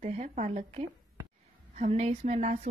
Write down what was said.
हैं पालक के। हमने इसमें ना।